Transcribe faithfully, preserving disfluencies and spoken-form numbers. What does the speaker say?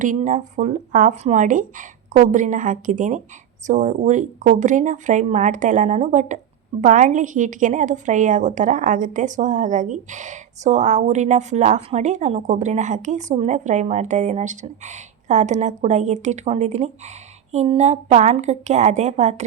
ಉರಿನ full of ಮಾಡಿ ಕೊಬ್ಬರಿನ ಹಾಕಿದ್ದೀನಿ. So ಉರಿ ಕೊಬ್ಬರಿನ ಫ್ರೈ ಮಾಡ್ತಾಯಿಲ್ಲ ನಾನು, ಬಟ್ ಬಾಣಲಿ ಹೀಟ್ಗೆ ಅದು ಫ್ರೈ ಆಗೋ ಥರ ಆಗುತ್ತೆ. ಸೊ ಹಾಗಾಗಿ ಸೊ ಆ ಉರಿನ ಫುಲ್ ಆಫ್ ಮಾಡಿ ನಾನು ಕೊಬ್ಬರಿನ ಹಾಕಿ ಸುಮ್ಮನೆ ಫ್ರೈ ಮಾಡ್ತಾಯಿದ್ದೀನಿ ಅಷ್ಟೇ. ಅದನ್ನು ಕೂಡ ಎತ್ತಿಟ್ಕೊಂಡಿದ್ದೀನಿ. ಇನ್ನು ಪಾನಕಕ್ಕೆ ಅದೇ ಪಾತ್ರೆ.